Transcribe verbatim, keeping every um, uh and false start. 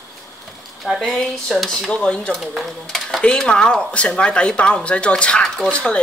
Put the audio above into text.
但係比起上次嗰個已經進步咗好多，起碼成塊底板唔使再拆過出嚟。